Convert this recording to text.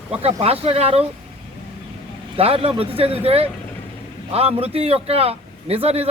ఒక పాస్టర్ గారు దారిలో మృతి చెందితే ఆ మృతి యొక్క నిజ.